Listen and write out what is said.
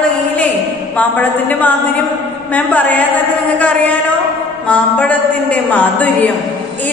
ഇല്ലേ? മാമ്പഴത്തിന്റെ മാധുര്യം മാം പറയാൻ തന്നെ നിങ്ങൾക്ക് അറിയാലോ. മാമ്പഴത്തിന്റെ മാധുര്യം.